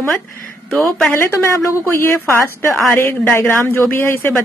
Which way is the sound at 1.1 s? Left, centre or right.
Left.